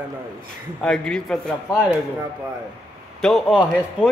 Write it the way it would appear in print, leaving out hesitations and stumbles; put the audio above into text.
A gripe atrapalha, Gol? Atrapalha. Então, ó, responde.